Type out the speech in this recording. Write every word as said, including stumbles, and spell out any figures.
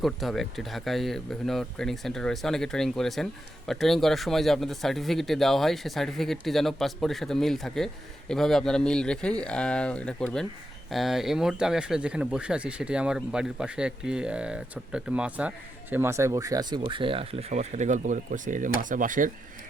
করতে হবে। একটি ঢাকায় বিভিন্ন ট্রেনিং সেন্টার রয়েছে, অনেকে ট্রেনিং করেছেন বা ট্রেনিং করার সময় যে আপনাদের সার্টিফিকেটটি দেওয়া হয় সেই সার্টিফিকেটটি যেন পাসপোর্টের সাথে মিল থাকে, এভাবে আপনারা মিল রেখেই এটা করবেন। এই মুহূর্তে আমি আসলে যেখানে বসে আছি সেটি আমার বাড়ির পাশে একটি ছোট্ট একটা মাচা, সেই মাচায় বসে আছি। বসে আসলে সবার সাথে গল্প করছি। এই যে মাচা বাঁশের।